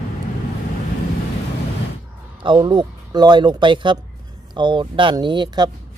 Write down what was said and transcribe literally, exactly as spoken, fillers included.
เอาลูกลอยลงไปครับ เอาด้านนี้ครับ